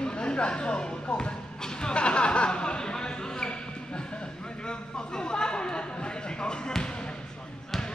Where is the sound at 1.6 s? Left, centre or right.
Left.